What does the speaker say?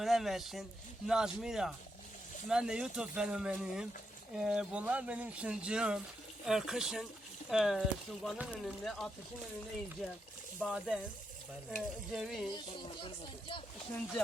Göremezsin. Nazmira. Ben de YouTube fenomeniyim. Bunlar benim sıncığım. Kışın sobanın önünde, ateşin önünde yiyeceğim. Badem, ceviz, sıncık.